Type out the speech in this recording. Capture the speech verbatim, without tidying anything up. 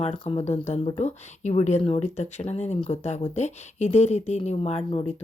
ಮಾಡ್ಕೊಂಬೋದು ಅಂತ ಅಂದ್ಬಿಟ್ಟು ಈ ವಿಡಿಯೋ ನೋಡಿದ ತಕ್ಷಣವೇ ನಿಮ್ಗೆ ಗೊತ್ತಾಗುತ್ತೆ. ಇದೇ ರೀತಿ ನೀವು ಮಾಡಿ ನೋಡಿ.